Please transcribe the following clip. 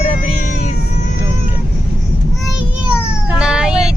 Bridge. नाही.